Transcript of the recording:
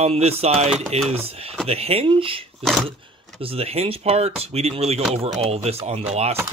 On this side is the hinge. This is the hinge part. We didn't really go over all this on the last